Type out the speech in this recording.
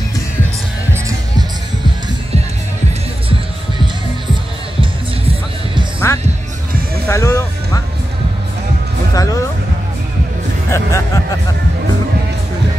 Mac, un saludo, Mac, un saludo.